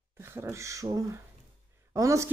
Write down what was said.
Это хорошо. А у нас